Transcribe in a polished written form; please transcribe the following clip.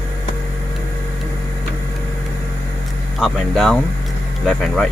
Up and down, left and right.